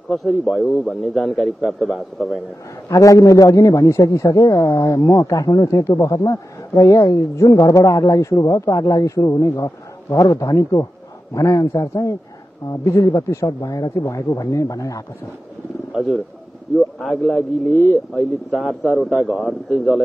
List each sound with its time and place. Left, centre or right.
0.1 s a man's voice: centre
2.9 s a man's voice: left
13.5 s a man's voice: left
16.7 s a man's voice: centre